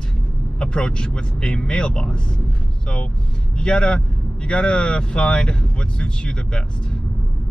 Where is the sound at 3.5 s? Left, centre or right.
Left.